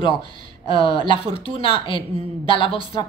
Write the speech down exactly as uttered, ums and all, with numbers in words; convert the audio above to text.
Eh, la fortuna è dalla vostra.